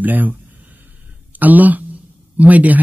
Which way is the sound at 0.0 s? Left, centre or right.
Right.